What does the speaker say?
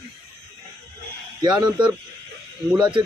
त्यानंतर मुलाचे.